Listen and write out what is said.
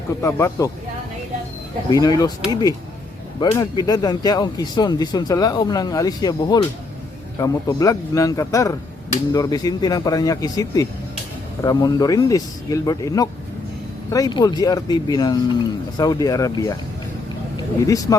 Cotabato, Binoy Los TV, Bernard Pidad ng Tiaong Quezon, Dison Salaom ng Alicia Bohol, Kamuto Vlog ng Qatar, Bindor Vicente ng Parañaque City, Ramon Dorindis, Gilbert Enoch, Triple GRTV ng Saudi Arabia, Lidisma.